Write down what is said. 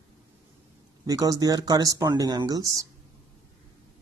because they are corresponding angles.